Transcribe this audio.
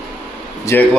Jaguar.